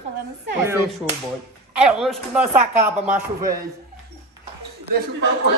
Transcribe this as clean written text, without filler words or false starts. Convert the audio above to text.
Falando sério. Fechou, boy. É hoje que nós acaba, macho velho. Deixa o pau.